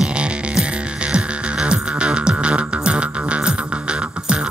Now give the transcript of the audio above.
(no speech)